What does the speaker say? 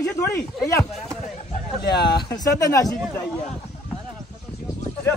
છે થોડી. અહીંયા સદન નાસી દીધા યાર.